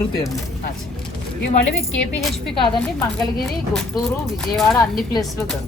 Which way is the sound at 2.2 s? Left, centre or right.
Centre.